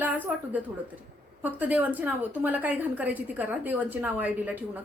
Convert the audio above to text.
लाज वाटू द्या थोडं तरी. फक्त देवांची नावं, तुम्हाला काय घाण करायची ती करा, देवांची नावं आयडीला ठेवू नका.